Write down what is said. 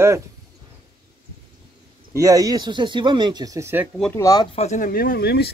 Certo? E aí sucessivamente, você segue para o outro lado, fazendo a mesma.